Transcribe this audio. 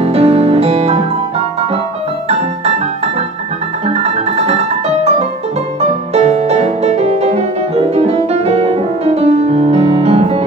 (no speech)